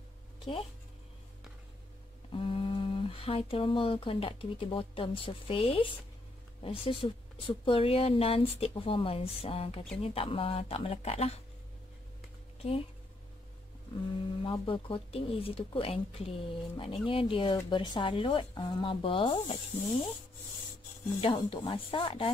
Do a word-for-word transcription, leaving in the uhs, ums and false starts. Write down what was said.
Okay. Um, high thermal conductivity bottom surface. Rasa superior non-stick performance. Uh, katanya tak tak melekat lah. Okay. Um, marble coating, easy to cook and clean. Maknanya dia bersalut uh, marble kat sini. Mudah untuk masak dan.